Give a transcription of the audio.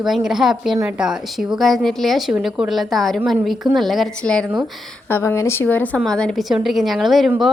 ഭയങ്കര ഹാപ്പിയാണ് കേട്ടോ. ശിവ കരഞ്ഞിട്ടില്ല. ശിവന്റെ കൂടെയുള്ള താരും അൻവിക്കും നല്ല കരച്ചിലായിരുന്നു. അപ്പോൾ അങ്ങനെ ശിവ അവരെ സമാധാനിപ്പിച്ചുകൊണ്ടിരിക്കുക. ഞങ്ങൾ വരുമ്പോൾ.